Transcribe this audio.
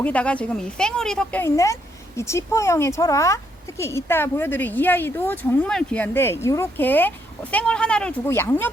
거기다가 지금 이 쌩얼이 섞여 있는 이 지퍼형의 철화, 특히 이따 보여드릴 이 아이도 정말 귀한데 이렇게 쌩얼 하나를 두고 양옆.